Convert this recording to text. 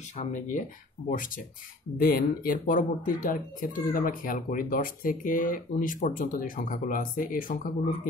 সামনে গিয়ে বসছে। দেন এর পরবর্তীটার ক্ষেত্রে যদি আমরা খেয়াল করি, 10 থেকে 19 পর্যন্ত যে সংখ্যাগুলো আছে, এই সংখ্যাগুলোর